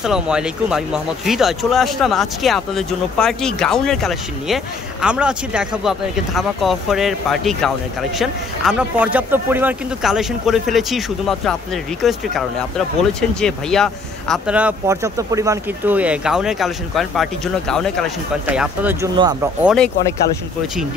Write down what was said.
আসসালামু আলাইকুম, আমি মোহাম্মদ হৃদয় চলে আসলাম আজকে আপনাদের জন্য পার্টি গাউনের কালেকশন নিয়ে। আমরা আজকে দেখাবো আপনাদেরকে ধামাকা অফারের পার্টি গাউনের কালেকশন। আমরা পর্যাপ্ত পরিমাণ কিন্তু কালেকশন করে ফেলেছি শুধুমাত্র আপনাদের রিকোয়েস্টের কারণে। আপনারা বলেছেন যে ভাইয়া আপনারা পর্যাপ্ত পরিমাণ কিন্তু গাউনের কালেকশন করেন, পার্টির জন্য গাউনের কালেকশন করেন, তাই আপনাদের জন্য আমরা অনেক অনেক কালেকশন করেছি।